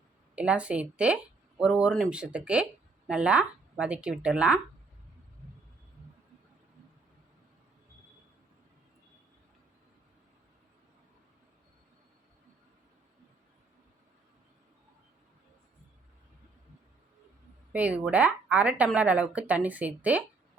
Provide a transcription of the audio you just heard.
எல்லாம் சேர்த்து ஒரு ஒரு நிமிஷத்துக்கு நல்லா வதக்கி விட்டுடலாம். இப்போ இது கூட அரை டம்ளர் அளவுக்கு தண்ணி சேர்த்து.